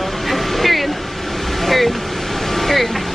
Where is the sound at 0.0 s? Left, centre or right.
Centre.